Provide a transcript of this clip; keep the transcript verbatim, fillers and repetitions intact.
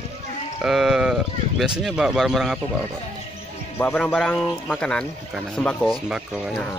Uh, biasanya barang-barang apa, Pak? Pak? Bawa barang-barang makanan, makanan, sembako. Sembako ya. Nah.